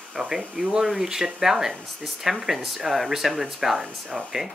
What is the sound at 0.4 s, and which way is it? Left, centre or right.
Speech, centre.